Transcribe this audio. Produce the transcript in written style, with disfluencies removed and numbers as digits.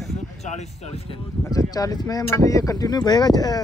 40 40 के। अच्छा, 40 में मतलब ये कंटिन्यू बहेगा।